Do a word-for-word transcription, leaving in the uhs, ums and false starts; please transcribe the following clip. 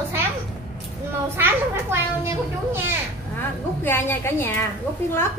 Màu xám, màu xám nó phát quang luôn nha cô chú nha. Đó, rút ra nha cả nhà, rút miếng lót.